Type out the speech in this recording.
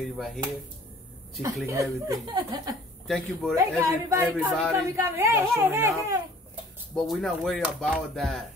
Right here, she clean everything. Thank you for everybody. Hey. But we're not worried about that.